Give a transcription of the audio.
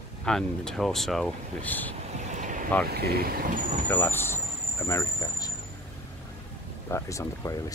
And also this Parque de las Americas. That is on the playlist.